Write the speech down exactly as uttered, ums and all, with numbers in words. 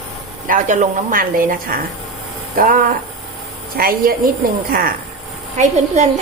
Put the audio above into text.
เราจะลงน้ำมันเลยนะคะ ก็ ใช้เยอะนิดนึงค่ะ ให้เพื่อนๆ